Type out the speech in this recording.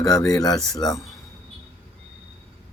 Gabriel അലൈഹിസ്സലാം.